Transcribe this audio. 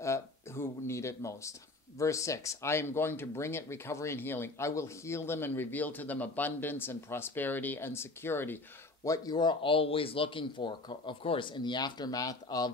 who need it most. Verse 6, I am going to bring it recovery and healing. I will heal them and reveal to them abundance and prosperity and security. What you are always looking for, of course, in the aftermath of